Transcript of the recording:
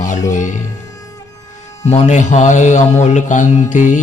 আলোয়। মনে হয় অমল কান্তি।